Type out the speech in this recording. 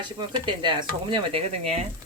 싶으면 그때 이제 소금 넣으면 되거든요.